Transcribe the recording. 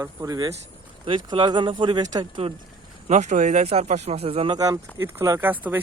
পরিবেশ। তো ইট খোলার জন্য পরিবেশটা একটু নষ্ট হয়ে যায় 4-5 মাসের জন্য, কারণ ইট খোলার কাজ তো বেশি।